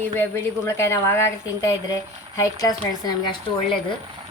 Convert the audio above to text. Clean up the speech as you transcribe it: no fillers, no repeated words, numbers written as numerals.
ಈ ಬಿಳಿ ಕುಂಬಳಕಾಯಿ ನಾವು ಆಗಾಗ ತಿಂತಾ ಇದ್ದರೆ high class friends, ನಮಗೆ ಅಷ್ಟು ಒಳ್ಳೆಯದು.